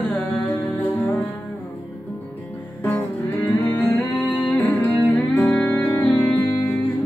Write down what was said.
(no speech)